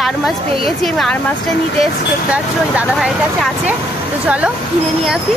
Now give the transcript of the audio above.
আর মাছ পেয়ে গেছি, আমি আর মাছটা নিতে এসেছি, দেখতে পাচ্ছ ওই দাদা ভাইয়ের কাছে আছে। তো চলো কিনে নিয়ে আসি।